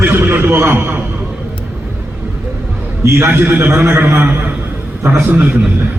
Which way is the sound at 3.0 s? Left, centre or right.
Right.